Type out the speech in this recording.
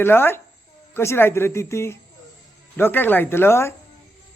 लय कशी लायतले ती ती डोक्याक लायतलय.